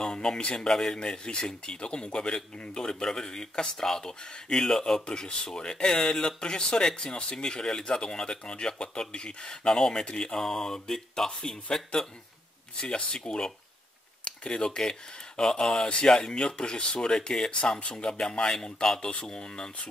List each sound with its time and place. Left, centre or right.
0.0 s speech: left
0.6 s speech: centre
0.9 s speech: left
12.8 s speech: left
16.2 s speech: left